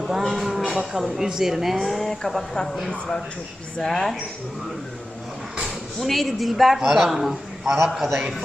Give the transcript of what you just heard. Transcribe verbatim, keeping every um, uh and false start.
Da bakalım üzerine kabak tatlımız var, çok güzel. Bu neydi? Dilber dudağı mı? Arap kadayıfı.